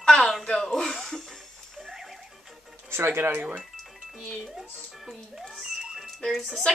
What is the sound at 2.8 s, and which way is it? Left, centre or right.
Speech, right.